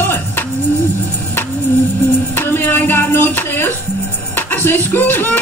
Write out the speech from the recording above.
Tell me I ain't got no chance. I say screw it.